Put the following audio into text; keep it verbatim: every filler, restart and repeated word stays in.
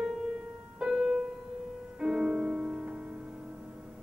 (no speech)